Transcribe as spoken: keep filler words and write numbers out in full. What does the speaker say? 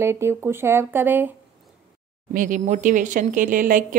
Relative को share करें। मेरी मोटिवेशन के लिए लाइक के।